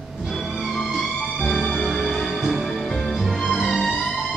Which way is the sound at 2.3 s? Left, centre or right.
Centre.